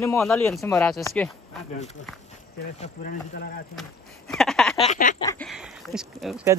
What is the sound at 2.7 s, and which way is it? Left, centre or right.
Speech, left.